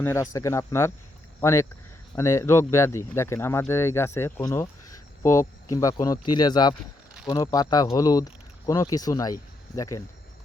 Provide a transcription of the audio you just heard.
আছে কেন আপনার অনেক মানে রোগ ব্যাধি। দেখেন আমাদের এই গাছে কোনো পোক কিংবা কোনো তিলে জাপ, কোনো পাতা হলুদ, কোনো কিছু নাই। দেখেন।